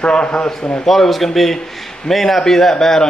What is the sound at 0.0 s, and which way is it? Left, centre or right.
Speech, left.